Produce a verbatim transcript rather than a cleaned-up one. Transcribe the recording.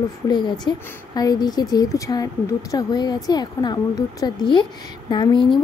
ফুলে গেছে। আর এদিকে যেহেতু ছানা দুধটা হয়ে গেছে, এখন আমুল দুধটা দিয়ে নামিয়ে নিব।